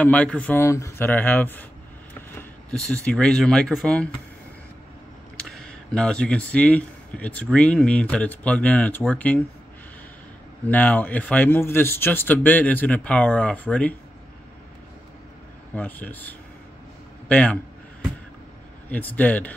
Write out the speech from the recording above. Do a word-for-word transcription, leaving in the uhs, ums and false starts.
Microphone that I have. This is the Razer microphone. Now, as you can see, it's green, means that it's plugged in and it's working. Now, if I move this just a bit, it's gonna power off. Ready? Watch this. Bam. It's dead.